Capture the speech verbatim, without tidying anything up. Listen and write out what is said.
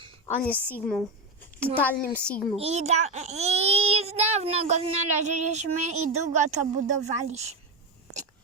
On jest Sigmą. Totalnym Sigmą. I, da- I już dawno go znaleźliśmy i długo to budowaliśmy.